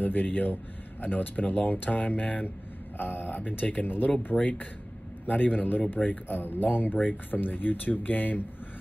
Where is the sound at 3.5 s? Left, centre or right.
Left.